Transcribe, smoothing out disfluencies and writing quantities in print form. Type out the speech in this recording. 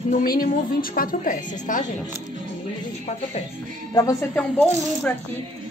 No mínimo 24 peças, tá, gente? No mínimo 24 peças. Pra você ter um bom lucro aqui.